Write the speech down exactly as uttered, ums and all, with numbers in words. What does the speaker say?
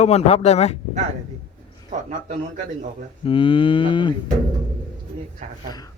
มันพับได้ไหม ได้เลยพี่ ถอดน็อตตรงนู้นก็ดึงออกแล้ว อืม น็อตตรงนี้นี่ขาครับ